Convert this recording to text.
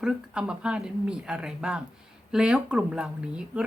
พฤกษ์อัมพาตนั้นมีอะไรบ้าง แล้วกลุ่มเหล่านี้